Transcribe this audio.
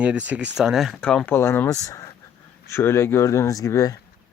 7-8 tane kamp alanımız. Şöyle gördüğünüz gibi.